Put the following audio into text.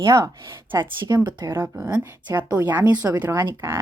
자, 지금부터 여러분 제가 또 야매 수업에 들어가니까.